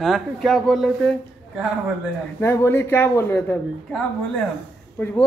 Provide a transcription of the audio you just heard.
हाँ? क्या बोल रहे थे? क्या बोल रहे हम? नहीं बोलिए, क्या बोल रहे थे अभी? क्या बोले हम? कुछ बोल।